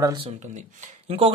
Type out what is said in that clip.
ఉంటుంది. ఇంకొకటి.